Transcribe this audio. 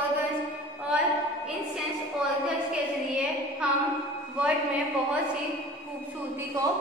Organs और in sense organs के ज़रिए हम वर्ल्ड में बहुत सी खूबसूरती को।